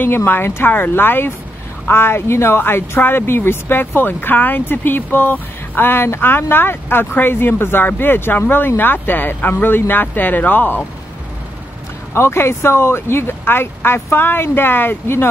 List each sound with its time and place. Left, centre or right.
0.0 s speech: left
12.1 s speech: left